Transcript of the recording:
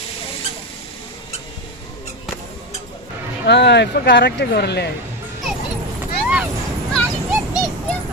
ആ, ഇപ്പൊ കറക്റ്റ് ഗൊറില്ലയായി.